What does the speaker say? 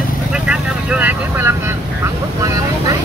Cái trắng Bình Dương 2 kg 15 ngàn, mận phúc 10 ngàn một ký.